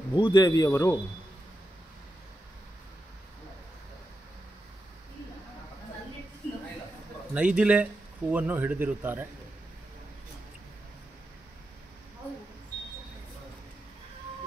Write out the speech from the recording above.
ಭೂದೇವಿಯವರು ನೈದಿಲೆ ಹೂವನ್ನು ಹಿಡಿದಿರುತ್ತಾರೆ.